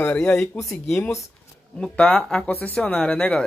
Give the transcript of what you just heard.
Galera, e aí conseguimos multar a concessionária, né, galera?